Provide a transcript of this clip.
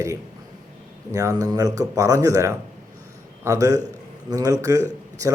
ഞാൻ നിങ്ങൾക്ക് പറഞ്ഞു തരാം. അത് നിങ്ങൾക്ക് ചില.